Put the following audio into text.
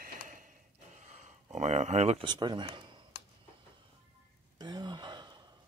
Oh my god. Hey, look, the Spider-Man. Boom.